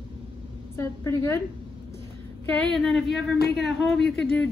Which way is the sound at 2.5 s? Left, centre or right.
Centre.